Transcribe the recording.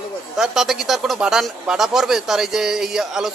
তাতে কি তার কোনো বাধা পড়বে তার এই যে এই আলোচনা?